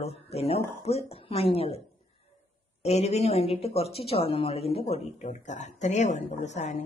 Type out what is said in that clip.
പിന്നെ ഉപ്പ്, മഞ്ഞൾ, എരിവിന് വേണ്ടിയിട്ട് കുറച്ച് ചുവന്ന മുളകിന്റെ പൊടി ഇട്ട് കൊടുക്കുക. അത്രയേ വേണ്ടുള്ളൂ സാധനം.